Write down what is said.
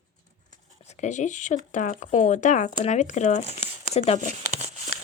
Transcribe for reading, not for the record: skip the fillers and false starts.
Скажіть, що так. О, так, вона відкрила. Це добре.